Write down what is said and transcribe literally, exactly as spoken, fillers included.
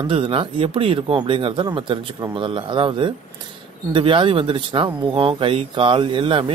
வந்ததுன்னா எப்படி இருக்கும் அப்படிங்கிறத நம்ம தெரிஞ்சுக்கணும் முதல்ல. அதாவது இந்த வியாதி வந்துடுச்சுன்னா முகம், கை, கால் எல்லாமே.